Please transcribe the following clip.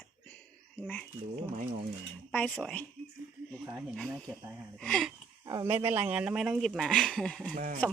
เห็นไหม ดูไม้งองอยู่ ป้ายสวย ลูกค้าเห็นน่าเกลียดตายห่าเลย เออไม่เป็นไรงั้นไม่ต้องหยิบมา ไม่ สม